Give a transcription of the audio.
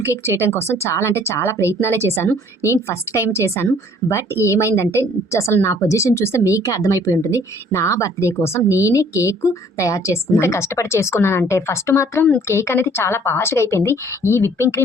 Cake చేయడం కోసం చాలా అంటే చాలా ప్రయత్నాలే చేశాను. నేను ఫస్ట్ టైం చేశాను. బట్ ఏమైందంటే అసలు నా పొజిషన్ చూస్తే మీకే అర్థమైపోయి ఉంటుంది. నా బర్త్డే కోసం నేనే కేక్ తయారు చేసుకున్నాను. కష్టపడి చేసుకున్నానంటే ఫస్ట్ మాత్రం కేక్ అనేది చాలా ఫాస్ట్గా అయిపోయింది. ఈ విప్పింగ్ క్రీమ్.